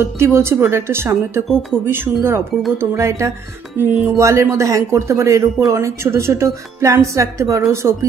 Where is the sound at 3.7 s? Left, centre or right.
Right.